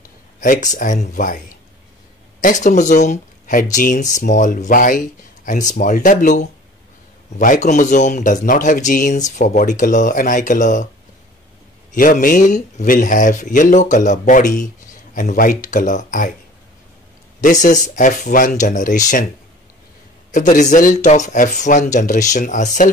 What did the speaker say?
X and Y. X chromosome had genes small y and small w. Y chromosome does not have genes for body color and eye color. Here male will have yellow color body and white color eye. This is F1 generation. If the result of F1 generation are self